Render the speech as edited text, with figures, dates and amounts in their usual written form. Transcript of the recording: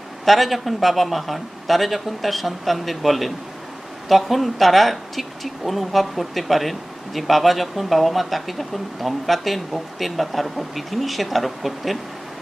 তারা যখন বাবা মা হন, তারা যখন তার সন্তানদের বলেন, তখন তারা ঠিক ঠিক অনুভব করতে পারেন যে বাবা মা তাকে যখন ধমকাতেন, বকতেন বা তার উপর বিধিনিষেধ আরোপ করতেন,